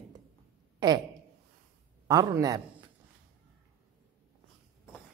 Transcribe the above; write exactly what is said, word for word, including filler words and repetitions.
أ أرنب.